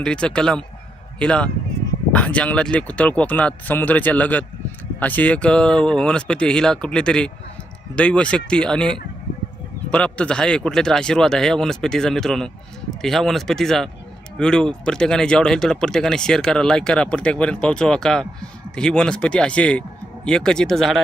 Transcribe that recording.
पांढरीचं कलम हिला जंगलातले तळ कोकणात समुद्राच्या लगत अशी एक वनस्पती. हिला कुठली तरी दैवशक्ती आणि प्राप्त आहे, कुठले तरी आशीर्वाद आहे ह्या वनस्पतीचा मित्रांनो. तर ह्या वनस्पतीचा व्हिडिओ प्रत्येकाने जेवढा होईल तेवढा प्रत्येकाने शेअर करा, लाईक करा, प्रत्येकापर्यंत पोहोचवा का. तर ही वनस्पती अशी आहे, एकच इथं झाड.